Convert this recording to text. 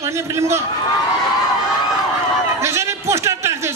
भन्ने फिल्मको यसरी पोस्टर टाँस्दैछ।